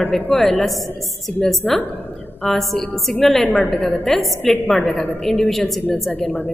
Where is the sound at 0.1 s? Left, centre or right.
Centre.